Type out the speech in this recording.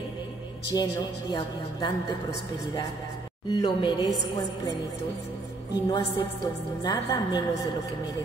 Lleno de abundante prosperidad. Lo merezco en plenitud y no acepto nada menos de lo que merezco.